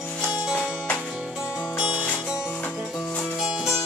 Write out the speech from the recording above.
(no speech)